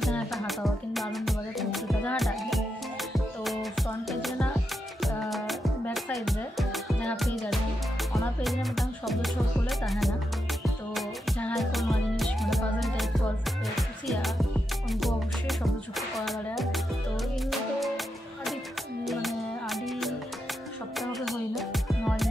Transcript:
ᱡᱟᱦᱟᱸᱭ ᱯᱮ ᱦᱟᱛᱟᱣᱟ ᱠᱤᱝᱵᱟ ᱟᱱᱚᱱᱫᱚ ᱵᱟᱡᱟᱨ ᱯᱚᱛᱨᱤᱠᱟ ᱡᱟᱦᱟᱸᱴᱟᱜ ᱜᱮ, ᱛᱚ ᱯᱷᱨᱚᱱᱴ ᱯᱮᱡᱽ ᱨᱮᱱᱟᱜ ᱵᱮᱠ ᱥᱟᱭᱤᱰ ᱨᱮ ᱡᱟᱦᱟᱸ ᱯᱮᱡᱽ ᱟᱨᱠᱤ, ᱚᱱᱟ ᱯᱮᱡᱽ ᱨᱮ ᱢᱤᱫᱴᱟᱝ ᱥᱚᱵᱫᱚ ᱪᱷᱚᱠ ᱵᱚᱞᱮ ᱛᱟᱦᱮᱱᱟ᱾ ᱛᱚ ᱡᱟᱦᱟᱸᱭ ᱠᱚ ᱱᱚᱣᱟ ᱡᱤᱱᱤᱥ ᱢᱟᱱᱮ ᱯᱟᱡᱮᱞ ᱴᱟᱭᱤᱯ ᱥᱚᱞᱵᱷ ᱯᱮ ᱠᱩᱥᱤᱭᱟᱜᱼᱟ, ᱩᱱᱠᱩ ᱚᱵᱚᱥᱥᱳᱭ ᱥᱚᱵᱫᱚ ᱪᱷᱚᱠ ᱠᱚ ᱠᱚᱨᱟᱣ ᱫᱟᱲᱮᱭᱟᱜᱼᱟ᱾ ᱛᱚ ᱤᱧ ᱛᱚ ᱟᱹᱰᱤ ᱢᱟᱱᱮ ᱟᱹᱰᱤ ᱥᱚᱯᱛᱟᱦᱚ ᱜᱮ ᱦᱩᱭᱱᱟ ᱱᱚᱣᱟ।